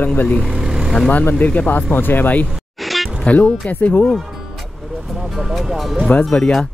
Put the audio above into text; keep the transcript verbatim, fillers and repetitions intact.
बजरंगबली हनुमान मंदिर के पास पहुंचे हैं भाई। हेलो, कैसे हो? बस बढ़िया।